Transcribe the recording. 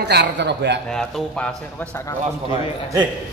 Kar cara bak. Batu pasir wis sak karepmu dhewe.